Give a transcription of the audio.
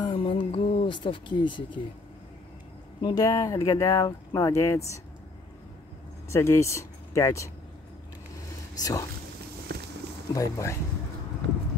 Мангуста в кисике. Ну да, отгадал. Молодец. Садись. 5. Все. Bye-bye.